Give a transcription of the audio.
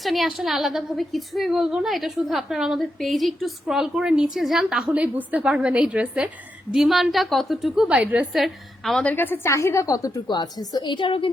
নিয়ে আসলে আলাদাভাবে কিছুই বলবো না, এটা শুধু আপনারা আমাদের পেজে একটু স্ক্রল করে নিচে যান, তাহলেই বুঝতে পারবেন এই ড্রেসের ডিমান্ডটা কতটুকু বা এই ড্রেসের আমাদের কাছে চাহিদা কতটুকু আছে। সো এটারও কিন্তু।